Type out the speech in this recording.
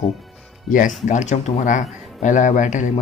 Yes गारचॉम्प तुम्हारा पहला battle है।